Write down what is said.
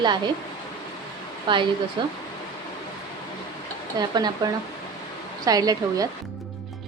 आहे पाहिजे तसं. तर आपण साईडला ठेवूयात.